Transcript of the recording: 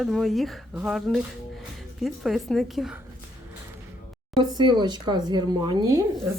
Моїх гарних підписників. Посилочка з Германії.